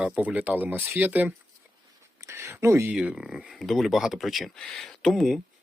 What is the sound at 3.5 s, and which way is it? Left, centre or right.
Speech, centre.